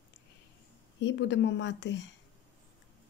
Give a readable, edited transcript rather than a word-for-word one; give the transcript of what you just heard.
І будемо мати.